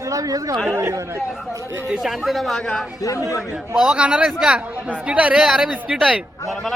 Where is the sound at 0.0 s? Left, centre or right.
Right.